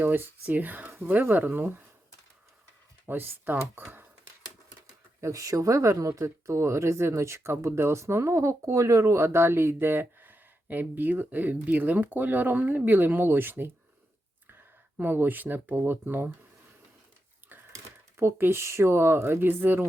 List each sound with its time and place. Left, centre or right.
0.0 s speech: right
3.1 s speech: right
5.2 s speech: right
14.9 s speech: right
17.5 s a sound: right
18.2 s speech: right